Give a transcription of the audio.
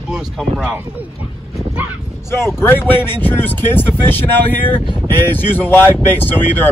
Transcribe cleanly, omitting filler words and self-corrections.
Blues come around. So great way to introduce kids to fishing out here is using live bait. So either a